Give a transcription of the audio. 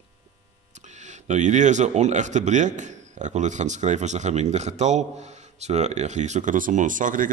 Nou hierdie is 'n onegte breuk. Ek wil dit gaan skryf as 'n gemengde getal. So hierso kan ons sommer ons sakrekenaar.